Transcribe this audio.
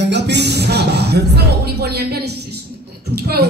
Ngapi? 7. Sasa uliponiambia tutoe.